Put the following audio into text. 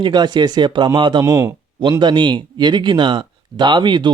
చేసే ప్రమాదము ఉందని ఎరిగిన దావీదు.